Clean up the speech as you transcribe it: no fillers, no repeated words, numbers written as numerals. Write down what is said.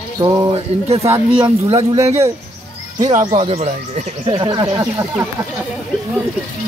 तो इनके साथ भी हम झूला झूलेंगे, फिर आपको आगे बढ़ाएंगे।